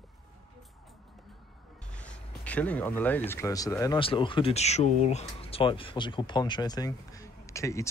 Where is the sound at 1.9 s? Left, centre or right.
Centre.